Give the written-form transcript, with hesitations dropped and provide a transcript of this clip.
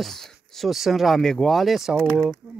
Sus sunt rame goale sau...